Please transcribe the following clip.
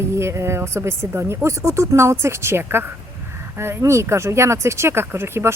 Особисті дані. Ось отут на оцих чеках. Ні, кажу, я на цих чеках, кажу, хіба.